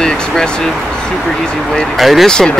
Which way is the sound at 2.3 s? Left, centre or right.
Centre.